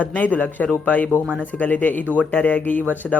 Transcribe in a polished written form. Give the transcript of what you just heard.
15 ಲಕ್ಷ ರೂಪಾಯಿ ಬಹುಮಾನ ಸಿಗಲಿದೆ. ಇದು ಒಟ್ಟಾರೆಯಾಗಿ ಈ ವರ್ಷದ.